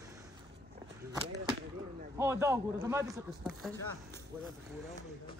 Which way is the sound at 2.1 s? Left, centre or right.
Centre.